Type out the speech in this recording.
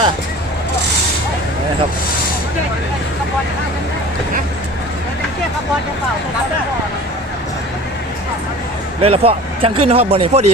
นะครับ เลยละพ่อช่างขึ้นนะครับบนนี้พอดี